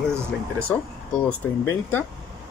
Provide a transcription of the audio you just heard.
Gracias, le interesó. Todo está en venta.